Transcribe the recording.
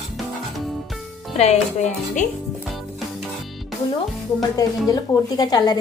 Fry అయిపోయాయండి. నువ్వులు, గుమ్మడికాయ గింజలు పూర్తిగా చల్లారి.